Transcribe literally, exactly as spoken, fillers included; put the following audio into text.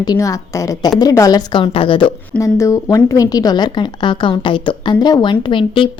Continue ಆಗ್ತಾ ಇರುತ್ತೆ. ಅಂದರೆ ಡಾಲರ್ಸ್ ಕೌಂಟ್ ಆಗೋದು. ನಂದು one twenty dollar count ಆಯಿತು. ಅಂದರೆ ಒನ್ ಟ್ವೆಂಟಿ.